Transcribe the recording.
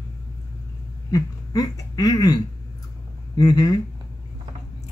Mm-hmm.